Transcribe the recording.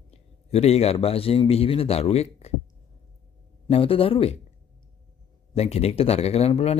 ඒකට මේ ගර්භාෂයෙන් බිහි වෙන දරුවෙක් නැවත දරුවෙක්. දැන් කෙනෙක්ට තර්ක කරන්න පුළුවන්.